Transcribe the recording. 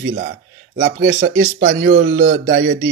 La. Laprès espanyòl dayè.